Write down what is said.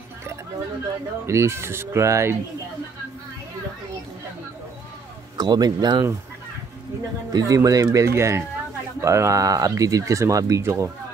Please subscribe. Comment lang. Pindutin mo na yung bell dyan para updated ka sa mga video ko.